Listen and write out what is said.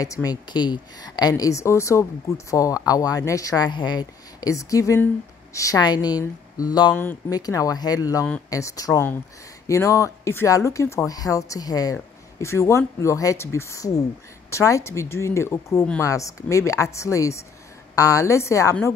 Vitamin K, and is also good for our natural hair. It's giving shining, long, making our hair long and strong. You know, if you are looking for healthy hair, if you want your hair to be full, try to be doing the okro mask. Maybe at least, let's say I'm not.